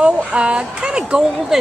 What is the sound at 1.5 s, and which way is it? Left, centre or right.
Speech, centre.